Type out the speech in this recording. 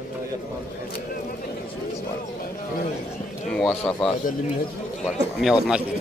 مواصفات تبارك الله 112.